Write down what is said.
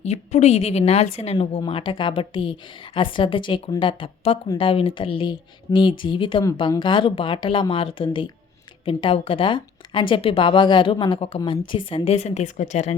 ఇప్పుడు ఇది వినాల్సిన నువ్వు మాట కాబట్టి అశ్రద్ధ చేయకుండా తప్పకుండా విను తల్లి. నీ జీవితం బంగారు బాటలా మారుతుంది. వింటావు కదా అని చెప్పి బాబాగారు మనకు ఒక మంచి సందేశం తీసుకొచ్చారండి.